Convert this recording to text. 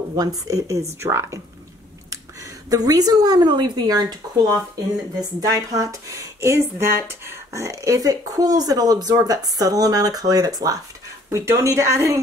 Once it is dry. The reason why I'm going to leave the yarn to cool off in this dye pot is that if it cools, it'll absorb that subtle amount of color that's left. We don't need to add any